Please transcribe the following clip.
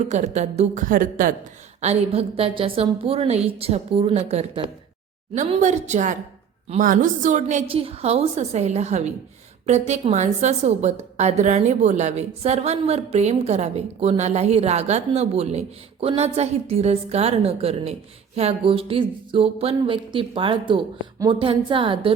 करतात, दुःख हरतात आणि भक्ताच्या संपूर्ण इच्छा पूर्ण करतात. नंबर 4, माणूस जोडण्याची हौस असायला हवी. प्रत्येक माणसासोबत आदराने बोलावे, सर्वांवर प्रेम करावे, कोणालाही रागात न बोलणे, कोणाचाही तिरस्कार न करणे, ह्या गोष्टी जो पण व्यक्ती पाळतो, मोठ्यांचा आदर.